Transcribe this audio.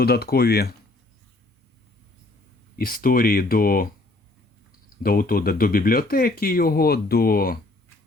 Додаткові історії до бібліотеки його, до.